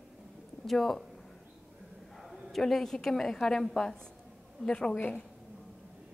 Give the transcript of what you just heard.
Yo le dije que me dejara en paz. Le rogué.